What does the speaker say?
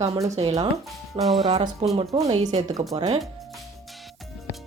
சேர்க்காமலும் செய்யலாம். நான் ஒரு அரை ஸ்பூன் மட்டும் நெய் சேர்த்துக்க போகிறேன்.